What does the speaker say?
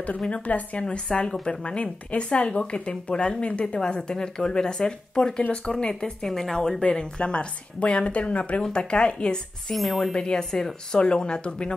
La turbinoplastia no es algo permanente, es algo que temporalmente te vas a tener que volver a hacer porque los cornetes tienden a volver a inflamarse. Voy a meter una pregunta acá y es si me volvería a hacer solo una turbinoplastia.